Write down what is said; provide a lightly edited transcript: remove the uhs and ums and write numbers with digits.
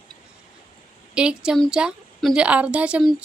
1 चमचा म्हणजे अर्धा चमचा.